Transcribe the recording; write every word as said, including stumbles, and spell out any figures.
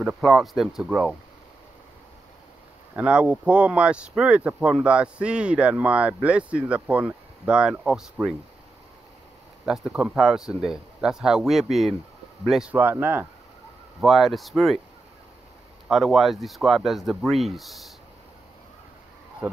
For the plants them to grow. And I will pour my spirit upon thy seed and my blessings upon thine offspring. That's the comparison there. That's how we're being blessed right now, via the Spirit, otherwise described as the breeze. So